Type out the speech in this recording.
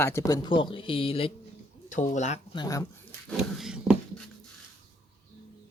อาจจะเป็นพวก Electrolux นะครับ